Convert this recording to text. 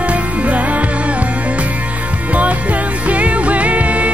นมา หมดทั้งชีวิ